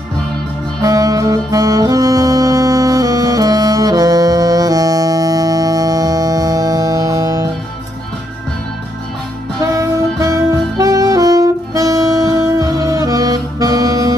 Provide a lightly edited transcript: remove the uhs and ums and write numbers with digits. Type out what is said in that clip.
(no speech)